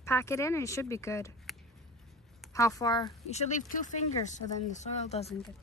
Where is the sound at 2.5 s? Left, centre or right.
Centre.